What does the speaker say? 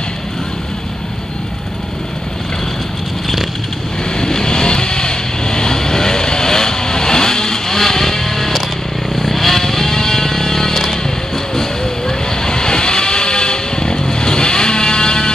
(no speech)